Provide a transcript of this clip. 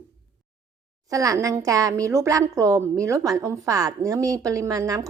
สละนังกา มีรูปร่างกลม มีรสหวานอมฝาด เนื้อมีปริมาณน้ำ